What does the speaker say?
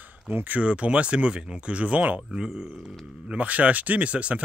Donc pour moi c'est mauvais. Donc je vends. Alors le marché a acheté, mais ça me fait